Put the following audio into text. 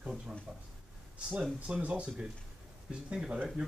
Code to run fast. Slim is also good, because you think about it, you're